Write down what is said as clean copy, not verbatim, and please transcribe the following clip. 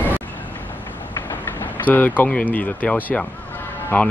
这是公园里的雕像，然后。